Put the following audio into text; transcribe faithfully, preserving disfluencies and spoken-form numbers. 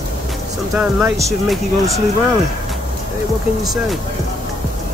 Sometimes night shift make you go to sleep early. Hey, what can you say?